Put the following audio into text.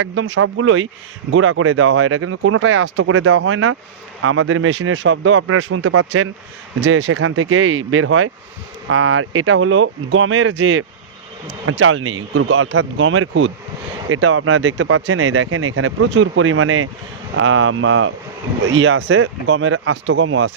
একদম সবগুলোই গুঁড়া করে দেওয়া হয়, এটা কিন্তু কোনোটাই আস্ত করে দেওয়া হয় না। আমাদের মেশিনের শব্দ আপনারা শুনতে পাচ্ছেন যে সেখান থেকেই বের হয়। আর এটা হলো গমের যে চালনি, অর্থাৎ গমের খুদ, এটাও আপনারা দেখতে পাচ্ছেন। এই দেখেন এখানে প্রচুর পরিমাণে ইয়ে আছে, গমের আস্ত গমও আছে।